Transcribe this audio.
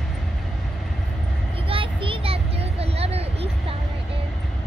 You guys see that there's another eastbound right there.